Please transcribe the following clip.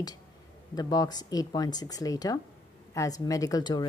The box 8.6 later as medical tourism.